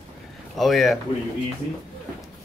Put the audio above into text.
Oh yeah. What are you, easy?